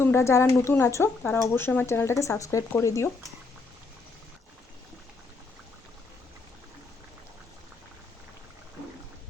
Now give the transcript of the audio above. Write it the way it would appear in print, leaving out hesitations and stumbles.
তোমরা যারা নতুন আছো তারা অবশ্যই আমার চ্যানেলটাকে সাবস্ক্রাইব করে দিও।